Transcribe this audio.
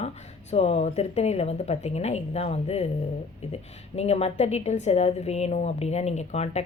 So திருத்தணியில் வந்து பார்த்திங்கன்னா இதுதான் வந்து இது. நீங்கள் மற்ற டீட்டெயில்ஸ் ஏதாவது வேணும் அப்படின்னா நீங்கள் காண்டாக்ட்.